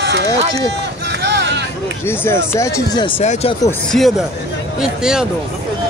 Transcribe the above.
7, 17, 17, a torcida. Entendam.